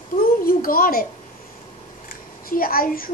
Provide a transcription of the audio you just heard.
Boom, you got it. So yeah, I just